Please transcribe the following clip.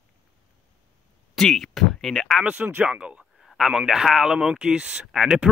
Deep in the Amazon jungle, among the howler monkeys and the